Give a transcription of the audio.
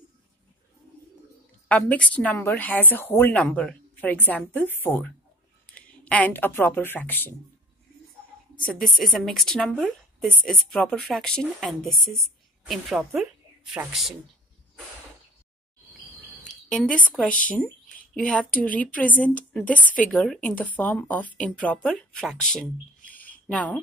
A mixed number has a whole number, for example 4, and a proper fraction. So this is a mixed number, this is proper fraction, and this is improper fraction. In this question, you have to represent this figure in the form of improper fraction. Now,